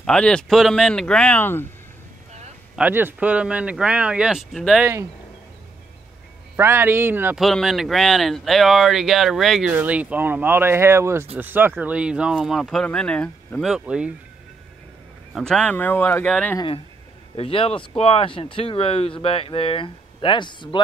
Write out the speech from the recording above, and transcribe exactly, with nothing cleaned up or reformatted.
I just put them in the ground. I just put them in the ground yesterday. Friday evening I put them in the ground and they already got a regular leaf on them. All they had was the sucker leaves on them when I put them in there, the milk leaves. I'm trying to remember what I got in here. There's yellow squash in two rows back there. That's the black.